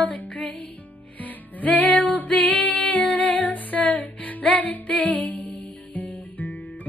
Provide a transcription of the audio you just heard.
Agree. There will be an answer, let it be.